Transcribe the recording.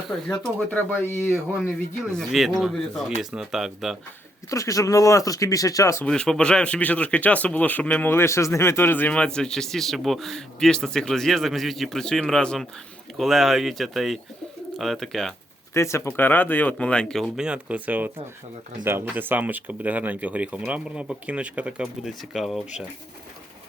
Для того треба і гонне відділення, щоб Звісно, голуби літали. звісно, так, да. І трошки, щоб було у нас трошки більше часу, будеш побажаємо, щоб більше трошки часу було, щоб ми могли ще з ними теж займатися частіше, бо більш на цих роз'їздах ми з Вітєю працюємо разом, колега Вітя та й. Але таке. Птиця поки радує, от маленьке голубенятко, це от. Так, що за красавець. Да, буде самочка, буде гарненька горіхом мраморна бакіночка така буде цікава взагалі.